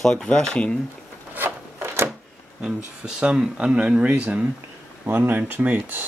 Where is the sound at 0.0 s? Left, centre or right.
Centre.